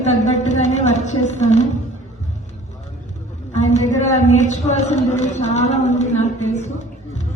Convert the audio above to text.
తగ్గట్టుగానే వర్క్ చేస్తాను. ఆయన దగ్గర నేర్చుకోవాల్సింది చాలా ఉంది, నాకు తెలుసు.